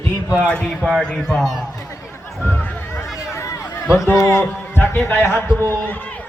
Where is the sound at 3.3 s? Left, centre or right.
Left.